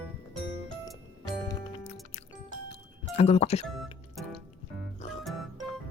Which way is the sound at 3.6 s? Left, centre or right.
Centre.